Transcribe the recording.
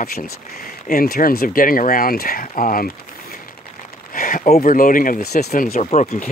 Options in terms of getting around overloading of the systems or broken